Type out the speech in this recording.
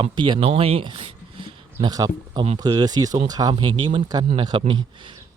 เปียน้อย นะครับอำเภอศรีสงครามแห่งนี้เหมือนกันนะครับนี่